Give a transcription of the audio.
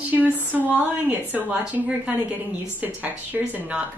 She was swallowing it, so watching her kind of getting used to textures and not